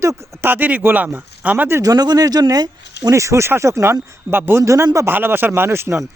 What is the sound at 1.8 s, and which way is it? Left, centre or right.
Speech, right.